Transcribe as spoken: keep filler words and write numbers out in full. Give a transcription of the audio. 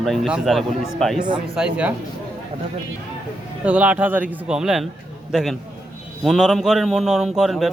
আমরা ইংলিশে যারা বলি স্পাইস। আমি চাইছি, হ্যাঁ। এগুলো আট হাজারই কিছু কম নেন। দেখেন, মন নরম করেন, মন নরম করেন।